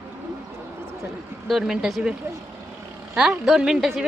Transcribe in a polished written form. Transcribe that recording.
चला, 2 मिनिटाची भेट. हा, 2 मिनिटाची भेट.